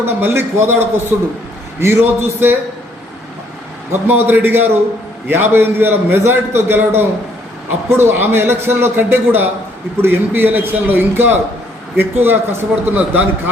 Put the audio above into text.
మళ్ళీ కోదాడకు వస్తుండు. ఈరోజు చూస్తే పద్మావతి రెడ్డి గారు 58,000 మెజారిటీతో గెలవడం, అప్పుడు ఆమె ఎలక్షన్లో కంటే కూడా ఇప్పుడు ఎంపీ ఎలక్షన్లో ఇంకా ఎక్కువగా కష్టపడుతున్నారు. దానికి.